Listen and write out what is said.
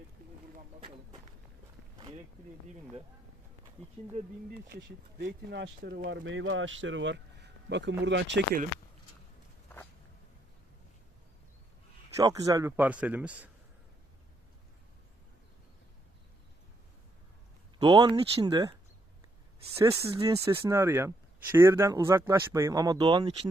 Elektriği buradan bakalım. Elektriği dibinde. İçinde bin bir çeşit zeytin ağaçları var, meyve ağaçları var. Bakın buradan çekelim. Çok güzel bir parselimiz. Doğanın içinde sessizliğin sesini arayan, şehirden uzaklaşmayayım ama doğanın içinde.